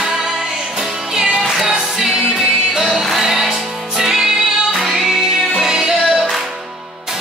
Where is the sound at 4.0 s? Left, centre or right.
Centre.